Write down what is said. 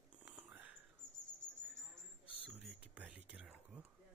सूर्य की पहली किरण को।